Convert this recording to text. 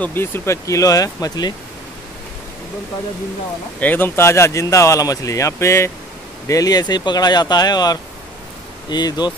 120 रुपये किलो है मछली, एकदम ताज़ा जिंदा वाला, एकदम ताज़ा जिंदा वाला मछली। यहाँ पे डेली ऐसे ही पकड़ा जाता है। और ये दोस्त।